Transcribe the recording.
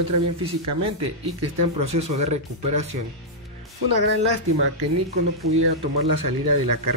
Encuentra bien físicamente y que está en proceso de recuperación. Fue una gran lástima que Nico no pudiera tomar la salida de la carrera.